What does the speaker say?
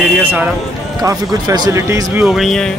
Area सारा, काफ़ी कुछ फैसिलिटीज़ भी हो गई हैं।